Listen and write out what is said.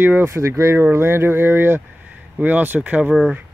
For the greater Orlando area. We also cover